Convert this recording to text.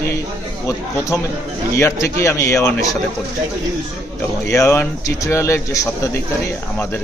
প্রথম ইয়ার থেকেই আমি A1-এর সাথে পরিচিত এবং A1 টিউটোরিয়ালের যে স্বত্বাধিকারী আমাদের।